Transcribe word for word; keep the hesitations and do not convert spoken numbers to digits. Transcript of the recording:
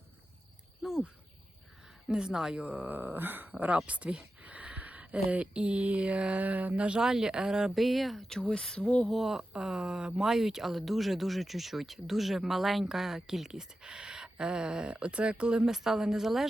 ну, не знаю, е, рабстві. Е, І, е, на жаль, раби чогось свого е, мають, але дуже-дуже чуть-чуть, дуже маленька кількість. Е, Оце коли ми стали незалежними,